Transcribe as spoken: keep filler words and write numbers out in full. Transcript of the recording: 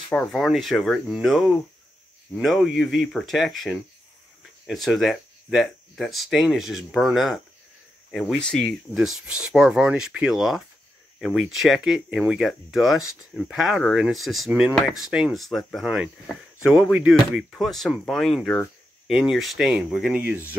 Spar varnish over it, no, no U V protection. And so that, that, that stain is just burnt up. And we see this spar varnish peel off, and we check it, and we got dust and powder, and it's this Minwax stain that's left behind. So what we do is we put some binder in your stain. We're gonna use